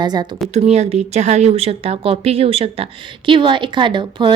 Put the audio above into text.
जातो. तुम्ही अगदी चहा घेऊ शकता, कॉफी घेऊ शकता किंवा एखादं फळ.